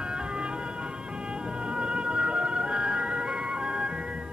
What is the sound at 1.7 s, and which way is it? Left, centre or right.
Music, centre.